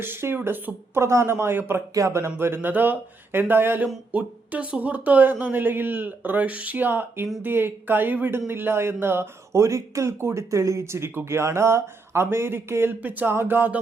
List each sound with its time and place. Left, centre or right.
0.0 s speech: right
1.9 s speech: right
2.2 s speech: right
4.1 s speech: centre